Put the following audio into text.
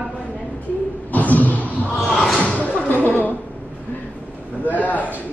Aguamenti? That.